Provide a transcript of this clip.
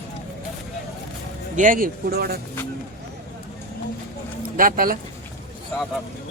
घ्या घे पुढं वाढा. दाताला?